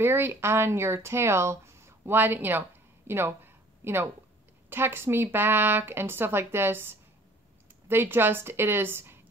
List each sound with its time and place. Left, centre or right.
0.0 s speech: right